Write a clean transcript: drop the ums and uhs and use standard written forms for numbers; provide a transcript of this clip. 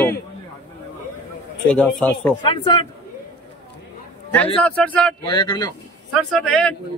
6700। 67 Jain Saheb 67 67 1।